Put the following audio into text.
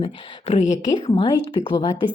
Про яких мають піклуватися.